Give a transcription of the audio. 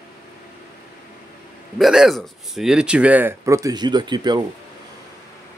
Beleza, se ele tiver protegido aqui pelo